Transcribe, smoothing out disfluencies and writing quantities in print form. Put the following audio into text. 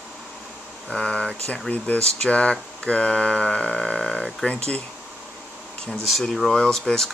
Can't read this. Jack Greinke, Kansas City Royals base.